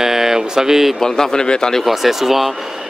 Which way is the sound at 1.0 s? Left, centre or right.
Centre.